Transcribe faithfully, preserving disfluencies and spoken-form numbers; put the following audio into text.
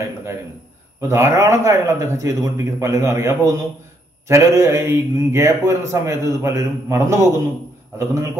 ആയിട്ടുള്ള കാര്യങ്ങൾ. അപ്പോൾ ധാരാളം കാര്യങ്ങൾ അദ്ദേഹം ചെയ്തുകൊണ്ടിരിക്കുന്നത് പലരും അറിയാൻ പോകുന്നു. ചിലർ ഈ ഗ്യാപ്പ് വരുന്ന സമയത്ത് ഇത് പലരും മറന്നു പോകുന്നു. അതൊക്കെ നിങ്ങൾക്ക്.